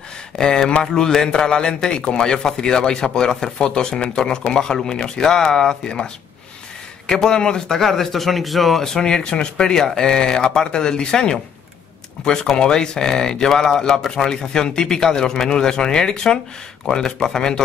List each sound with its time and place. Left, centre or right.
0.4 s speech: centre
1.2 s speech: left
7.2 s speech: centre